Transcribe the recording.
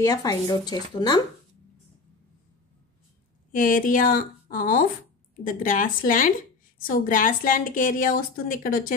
Area find out చేస్తున్నాం. Area of the grass land. So grass ల్యాండ్కి area వస్తుంది ఇక్కడ.